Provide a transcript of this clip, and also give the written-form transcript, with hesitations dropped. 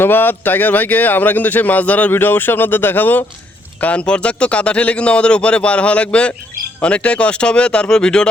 ধন্যবাদ টাইগার ভাইকে। আমরা কিন্তু সেই মাছ ধরার ভিডিও অবশ্যই আপনাদের দেখাবো, কারণ পর্যাপ্ত কাদা ঠেলে কিন্তু আমাদের উপরে পার হওয়া লাগবে, অনেকটাই কষ্ট হবে। তারপরে ভিডিওটা।